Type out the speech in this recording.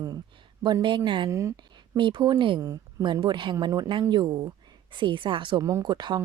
บนเมฆนั้น มีผู้หนึ่งเหมือนบุตรแห่งมนุษย์นั่งอยู่ ศีรษะสวมมงกุฎทอง